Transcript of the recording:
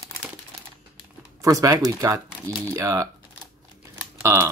First bag, we got the